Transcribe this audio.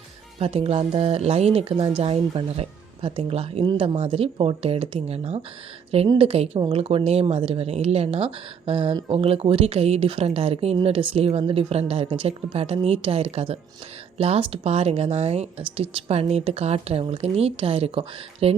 பார்த்தீங்களா? அந்த லைனுக்கு நான் ஜாயின் பண்ணுறேன். பார்த்தீங்களா? இந்த மாதிரி போட்டு எடுத்திங்கன்னா ரெண்டு கைக்கு உங்களுக்கு ஒன்றே மாதிரி வரும். இல்லைன்னா உங்களுக்கு ஒரு கை டிஃப்ரெண்ட்டாக இருக்கும், இன்னொரு ஸ்லீவ் வந்து டிஃப்ரெண்ட்டாக இருக்கும். செக்டு பேட்டர்ன் நீட்டாக இருக்காது. லாஸ்ட் பாருங்கள், நான் ஸ்டிச் பண்ணிவிட்டு காட்டுறேன் உங்களுக்கு, நீட்டாக இருக்கும்.